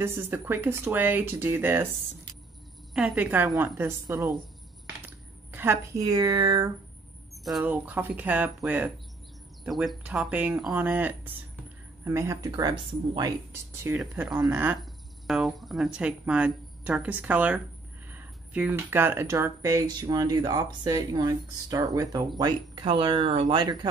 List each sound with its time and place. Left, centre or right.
0.0 s speech: centre
7.4 s speech: centre